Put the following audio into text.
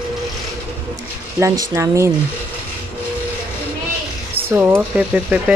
Lunch namin. So, prepare.